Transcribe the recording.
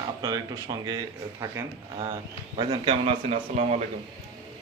আপনারা একটু সঙ্গে থাকেন। ভাইজান কেমন আছেন? আসসালামু আলাইকুম।